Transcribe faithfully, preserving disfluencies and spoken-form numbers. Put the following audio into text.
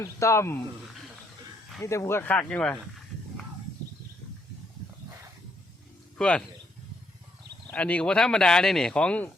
ต้อม นี่แต่ผู้คักๆยังไง เพื่อน อันนี้ก็ว่าธรรมดาเด้นี่ของ